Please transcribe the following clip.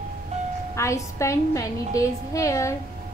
I spent many days here.